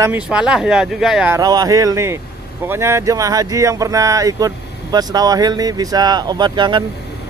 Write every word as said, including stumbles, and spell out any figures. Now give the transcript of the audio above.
Misfalah ya juga ya, Rawahil nih. Pokoknya jemaah haji yang pernah ikut bus Rawahil nih bisa obat kangen.